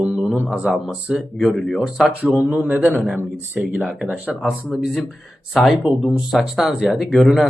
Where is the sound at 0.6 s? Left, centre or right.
Centre.